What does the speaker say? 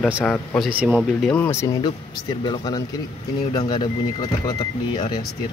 Pada saat posisi mobil diam, mesin hidup, setir belok kanan kiri, ini udah nggak ada bunyi kletak-kletak di area setir.